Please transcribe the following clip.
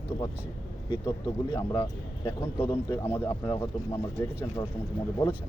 পাচ্ছি। এই তথ্যগুলি আমরা এখন তদন্তে আমাদের, আপনারা হয়তো আমরা দেখেছেন স্বরাষ্ট্রমন্ত্রী মহোদয় বলেছেন।